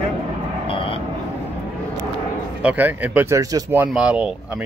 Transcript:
All right. Okay, but there's just one model. I mean,